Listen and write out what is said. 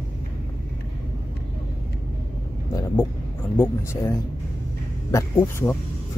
Đây là bụng, phần bụng mình sẽ đặt úp xuống.